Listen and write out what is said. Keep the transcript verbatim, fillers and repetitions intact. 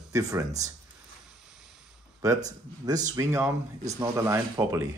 difference. But this swing arm is not aligned properly.